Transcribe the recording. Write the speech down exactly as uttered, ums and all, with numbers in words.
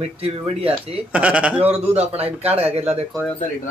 मिट्टी भी बढ़िया थी, प्योर दूध अपना काढ़ गेला देखो उधर।